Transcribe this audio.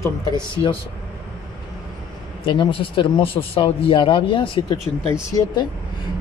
Precioso. Tenemos este hermoso Saudi Arabia 787.